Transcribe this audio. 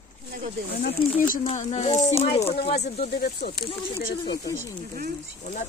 Вона пізніше на 7 Ну, мається на років. увазі до 900, Ну, вони чоловік і 1900. жінка, значить. Вона.